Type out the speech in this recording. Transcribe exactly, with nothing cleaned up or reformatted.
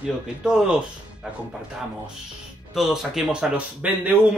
Digo que todos la compartamos. Todos saquemos a los vendehumo.